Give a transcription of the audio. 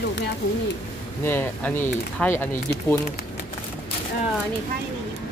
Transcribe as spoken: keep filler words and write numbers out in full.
ลูกแมวถุงนี่ เนี่ยอันนี้ไทยอันนี้ญี่ปุ่น เออนี่ไทยนี่